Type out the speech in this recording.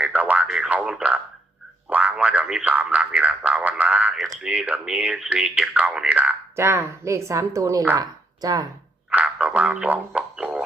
แต่ว่าที่เขามันจะวางว่าจะมีสามหลักนี่นะสาวนา FC ก็มี479นี่ละ จ้า เลขสามตัวนี่ล่ะ จ้า ครับแต่ว่าสองตัว